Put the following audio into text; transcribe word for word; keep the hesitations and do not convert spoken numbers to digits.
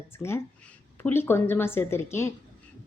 புளி கொஞ்சமாக சேர்த்துருக்கேன்.